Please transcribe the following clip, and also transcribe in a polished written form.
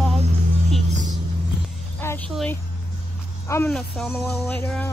Peace. Actually, I'm gonna film a little later.